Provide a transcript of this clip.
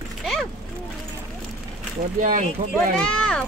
เร็ว ครบยัง ครบยัง หมดแล้ว